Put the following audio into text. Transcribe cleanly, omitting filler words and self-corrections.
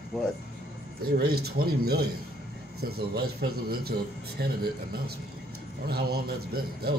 What? They raised $20 million since the vice presidential candidate announcement. I wonder how long that's been. That